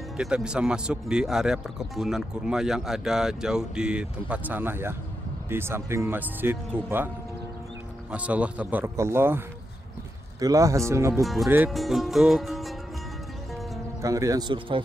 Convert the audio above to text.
Kita bisa masuk di area perkebunan kurma yang ada jauh di tempat sana ya, di samping Masjid Quba. Masya Allah, tabarakallah. Itulah hasil ngabuburit untuk Kang Rian Survive.